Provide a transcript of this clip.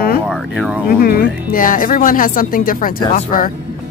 Art in our own way. Yeah, everyone has something different to offer. Right.